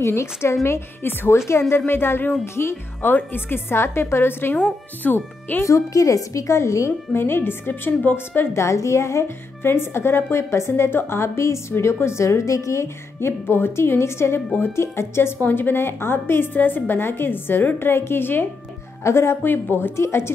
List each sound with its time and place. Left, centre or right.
0.0 s speech: left
0.7 s a woman's voice: left
2.4 s speech: left
3.1 s a woman's voice: left
5.0 s speech: left
5.7 s a woman's voice: left
7.2 s a woman's voice: left
8.5 s a woman's voice: left
9.6 s a woman's voice: left
10.9 s speech: left
11.7 s a woman's voice: left
19.0 s speech: left
19.4 s a woman's voice: left
20.0 s speech: left